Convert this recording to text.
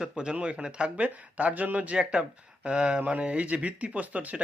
প্রজন্ম এখানে থাকবে, তার জন্য যে একটা মানে এই যে ভিত্তিপ্রস্তর সেটা।